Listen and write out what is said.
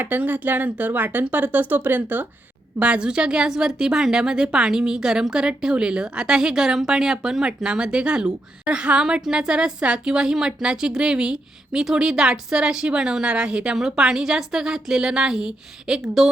वाटण घातल्यानंतर वाटण परतस तोपर्यंत बाजूच्या गॅसवरती भांड्यामध्ये पाणी मी गरम करत ठेवलेलं. आता हे गरम पाणी आपण मटणामध्ये घालू. तर हा मटणाचा रस्सा किंवा ही मटणाची ग्रेव्ही मी थोडी दाटसर अशी बनवणार आहे, त्यामुळे पाणी जास्त घातलेलं नाही. एक 2